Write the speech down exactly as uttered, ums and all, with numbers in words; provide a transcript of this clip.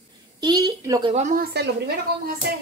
Y lo que vamos a hacer, lo primero que vamos a hacer es